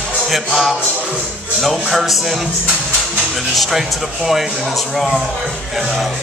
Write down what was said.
Hip hop, no cursing, and it's straight to the point, and it's raw. And